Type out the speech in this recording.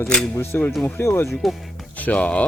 제가 지금 물색을 좀 흐려가지고, 자,